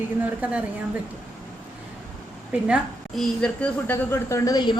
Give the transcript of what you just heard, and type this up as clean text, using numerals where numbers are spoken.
ഇരിക്കുന്നവർക്കതറിയാൻ പറ്റും. പിന്നെ ഇവർക്ക് ഫുഡൊക്കെ കൊടുത്തോണ്ട് വലിയ.